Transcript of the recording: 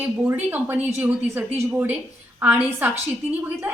Bordi company जी होती, सतीश बोर्डे आणि साक्षी, तिने बघितलं.